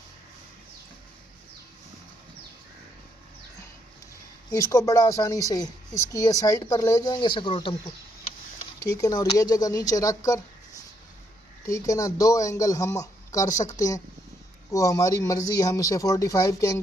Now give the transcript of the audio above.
इसको बड़ा आसानी से इसकी ये साइड पर ले जाएंगे स्क्रोटम को, ठीक है ना, और ये जगह नीचे रख कर, ठीक है ना, दो एंगल हम कर सकते हैं, वो हमारी मर्ज़ी, हम इसे 45 के एंगल।